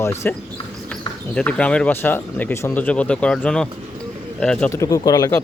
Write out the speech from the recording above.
হয়েছে। যেহেতু গ্রামের বাসা, একে সৌন্দর্যবর্ধন করার জন্য যতটুকু করা লাগে।